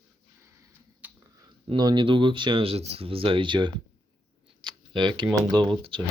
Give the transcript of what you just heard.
No, niedługo księżyc wzejdzie. A jaki mam dowód? Czekaj.